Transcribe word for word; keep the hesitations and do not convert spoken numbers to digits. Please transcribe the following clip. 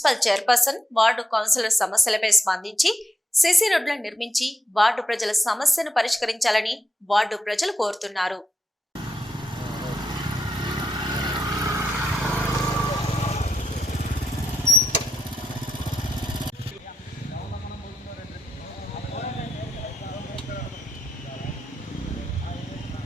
Municipal chairperson, ward councillor సమస్యలపై స్పందించి CC రోడ్లను నిర్మించి వార్డు ప్రజల సమస్యను పరిష్కరించాలని వార్డు ప్రజలు కోరుతున్నారు.